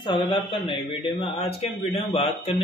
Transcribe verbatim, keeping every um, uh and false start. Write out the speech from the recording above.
स्वागत है आपका नई वीडियो में। आज के वीडियो में बात करने।